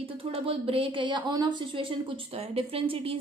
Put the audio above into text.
तो थोड़ा बहुत ब्रेक है या on off situation कुछ तो है। Different cities.